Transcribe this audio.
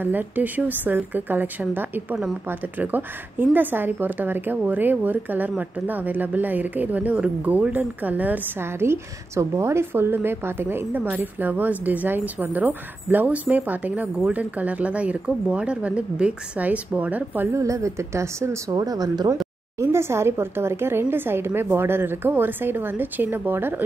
நல்ல tissue silk collection தான் இப்போ நம்ம பார்த்துட்ருக்கோம். இந்த சாரீ பொறுத்த வரைக்கும் ஒரே ஒரு கலர் மட்டும்தான் அவைலபிளாக இருக்குது. இது வந்து ஒரு golden colour saree. So body ஃபுல்லுமே பார்த்தீங்கன்னா இந்த மாதிரி ஃப்ளவர்ஸ் டிசைன்ஸ் வந்துடும். ப்ளவுஸ்மே பார்த்தீங்கன்னா கோல்டன் கலரில் தான் இருக்கும். பார்டர் வந்து big size border, பல்லுவில் with டசில்ஸோடு வந்துடும். இந்த சாரீ பொறுத்த வரைக்கும் ரெண்டு சைடுமே பார்டர் இருக்கும். ஒரு சைடு வந்து சின்ன பார்டர்,